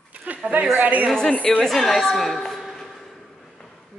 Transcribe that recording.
I thought you were adding It was a nice move.